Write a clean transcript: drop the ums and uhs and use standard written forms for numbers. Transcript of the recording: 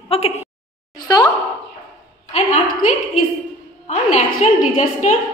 Okay, so an earthquake is a natural disaster.